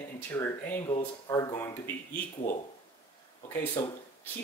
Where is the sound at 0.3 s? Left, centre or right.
Centre.